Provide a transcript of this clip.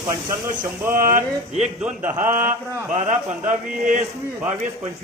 95, 100, 1, 2, 10, 12, 15, 20, 22, 25.